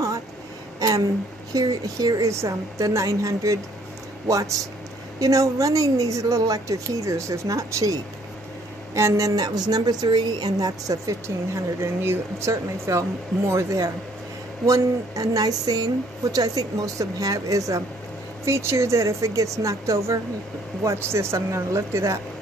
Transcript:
And here is the 900 watts. You know, running these little electric heaters is not cheap. And then that was number 3, and that's a 1500, and you certainly felt more there. One nice thing, which I think most of them have, is a feature that if it gets knocked over, watch this, I'm going to lift it up.